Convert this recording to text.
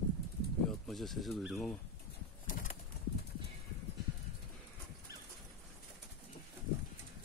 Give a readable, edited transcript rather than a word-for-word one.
Bir atmaca sesi duydum ama.